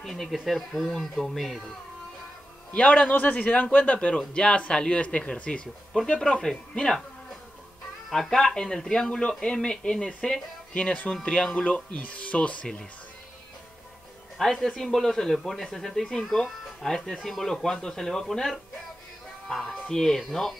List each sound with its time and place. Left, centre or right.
0.0 s speech: centre
2.7 s a man's voice: left
4.3 s a man's voice: centre
8.1 s speech: centre
10.8 s a man's voice: left
14.4 s speech: centre